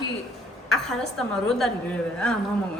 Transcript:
આખા રસ્તામાં રોદા જ ગયો. આમ આમ આમ.